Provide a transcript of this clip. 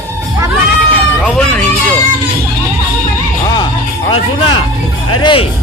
अब नहीं जो। हाँ, और सुना, अरे।